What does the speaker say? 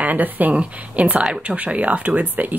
And a thing inside, which I'll show you afterwards, that you